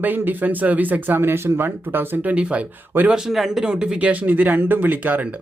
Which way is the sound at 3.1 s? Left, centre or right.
Centre.